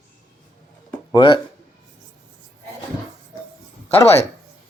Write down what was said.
होय, काढ बाहेर.